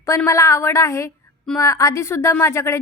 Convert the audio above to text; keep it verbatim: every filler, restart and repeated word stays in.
पण मला आवड आहे. म आधीसुद्धा माझ्याकडे.